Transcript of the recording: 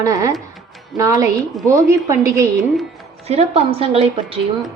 நாளை போகி பண்டிகையின் சிறப்பு அம்சங்களை பற்றியும்.